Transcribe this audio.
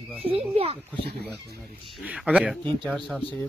खुशी की बात है हमारी। अगर 3-4 साल से।